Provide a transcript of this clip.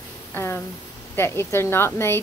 That if they're not made